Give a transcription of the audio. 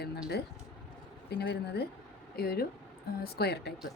വരുന്നുണ്ട്. പിന്നെ വരുന്നത് ഈ ഒരു സ്ക്വയർ ടൈപ്പ്.